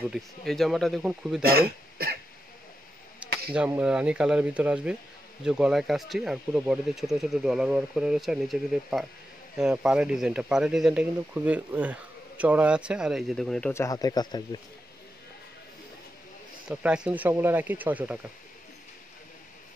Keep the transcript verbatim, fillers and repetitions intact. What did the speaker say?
Boutiques. এই জামাটা দেখুন খুবই দারুণ, জাম রানী কালারের ভিতরে আসবে, যে গলায় কাজটি আর পুরো বডিতে ছোট ছোট ডলার ওয়ার্ক করে রয়েছে। আর নিচে কিন্তু পাড়ের ডিজাইনটা, পাড়ের ডিজাইনটা কিন্তু খুবই চড়া আছে। আর এই যে দেখুন এটা হচ্ছে হাতের কাজ থাকবে। তো প্রাইস কিন্তু সবগুলো রাখি ছয়শো টাকা।